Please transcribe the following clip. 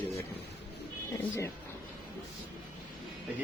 দেখেন। এই যে।